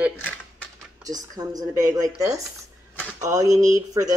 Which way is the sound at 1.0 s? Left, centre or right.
Centre.